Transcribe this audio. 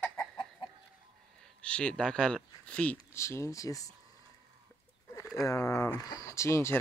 Și dacă ar fi 5, 5.